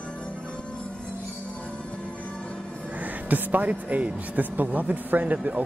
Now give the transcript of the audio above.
Despite its age, this beloved friend of the